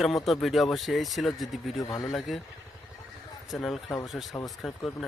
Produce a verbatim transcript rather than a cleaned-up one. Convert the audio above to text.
এর মতো ভিডিও অবশ্যই এই ছিল। যদি ভিডিও ভালো লাগে, চ্যানেলকে অবশ্যই সাবস্ক্রাইব করবেন।